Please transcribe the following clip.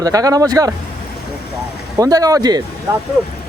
काका नमस्कार, कोणत्या गावाचे आहेत? लातूर.